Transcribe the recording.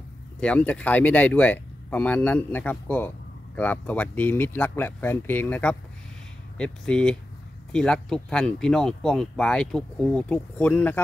แถมจะขายไม่ได้ด้วยประมาณนั้นนะครับ ก็กราบสวัสดีมิตรรักและแฟนเพลงนะครับ FC ที่รักทุกท่านพี่น้องป้องปายทุกครูทุกคนนะครับ